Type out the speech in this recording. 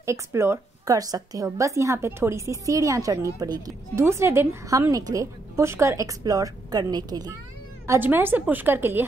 Explore कर सकते हो। बस यहाँ पे थोड़ी सी सीढ़ियाँ चढ़नी पड़ेगी। दूसरे दिन हम निकले पुष्कर एक्सप्लोर करने के लिए। अजमेर से पुष्कर के लिए।